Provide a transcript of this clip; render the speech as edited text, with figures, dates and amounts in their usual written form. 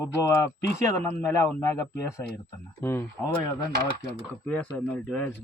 ಒಬ್ಬ PC ಅದ ನನ್ನ ಮೇಲೆ, ಅವನ ಮ್ಯಾಗ PSI ಇರ್ತಾನೆ. ಅವ ಹೇಳ್ದಂಗೆ ಅವ ಕೇಳ್ಬೇಕು. PSI ಮೇಲೆ ಡಿವೈಸ್.